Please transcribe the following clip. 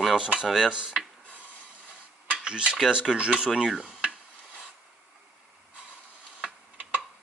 En sens inverse jusqu'à ce que le jeu soit nul.